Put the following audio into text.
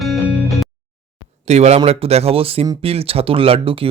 তো এবার আমরা একটু দেখাবো সিম্পল ছাতুর লাড্ডু।